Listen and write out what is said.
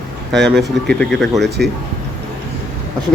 তাই আমি আসলে কেটে কেটে করেছি। আসলে।